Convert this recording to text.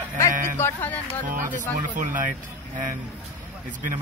And for this wonderful night, and it's been.